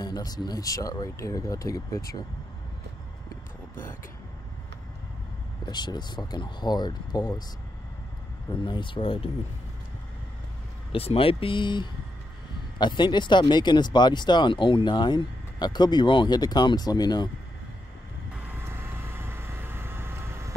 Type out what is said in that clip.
Man, that's a nice shot right there. Gotta take a picture. Let me pull back. That shit is fucking hard. Pause. What a nice ride, dude. This might be... I think they stopped making this body style in 09. I could be wrong. Hit the comments, let me know.